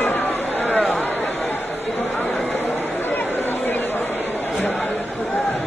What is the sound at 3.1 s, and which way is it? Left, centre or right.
Chatter, left.